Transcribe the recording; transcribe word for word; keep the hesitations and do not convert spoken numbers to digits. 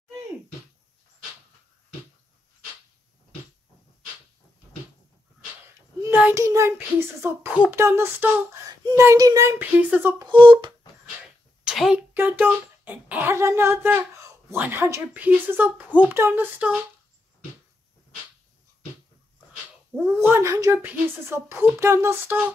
Hey. ninety-nine pieces of poop down the stall. ninety-nine pieces of poop. Take a dump and add another one hundred pieces of poop down the stall. one hundred pieces of poop down the stall.